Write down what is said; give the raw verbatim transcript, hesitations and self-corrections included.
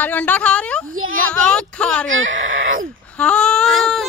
अंडा खा रहे हो या आग खा रहे हो? हाँ।